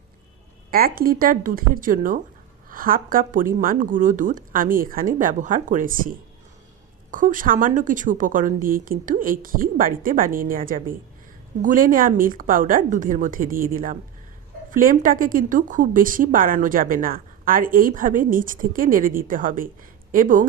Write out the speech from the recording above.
1 litre দুধের জন্য half cup পরিমাণ গুঁড়ো দুধ আমি এখানে ব্যবহার করেছি। খুব সামান্য কিছু উপকরণ দিয়েই কিন্তু এই ক্ষীর বাড়িতে বানিয়ে নেওয়া যাবে। গুলে নেওয়া মিল্ক পাউডার দুধের মধ্যে দিয়ে দিলাম। ফ্লেমটাকে কিন্তু খুব বেশি বাড়ানো যাবে না, আর এইভাবে নিচ থেকে নেড়ে দিতে হবে এবং